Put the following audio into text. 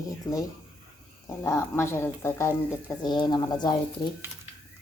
घेतलं आहे त्याला मसाल्याला तर काय म्हणतात त्याचं याय ना मला जावित्री.